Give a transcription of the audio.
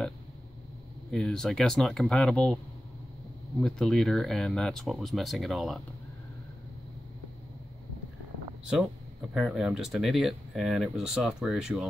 That is, I guess, not compatible with the Leader, and that's what was messing it all up. So apparently I'm just an idiot, and it was a software issue all